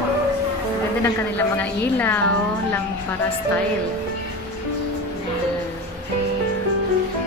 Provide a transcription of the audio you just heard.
Ganda ng kanilang mga ilaw, lampara style. Ayan.